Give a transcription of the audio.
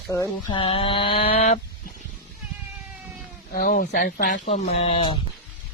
เออครับ เอาสายฟ้าก็มา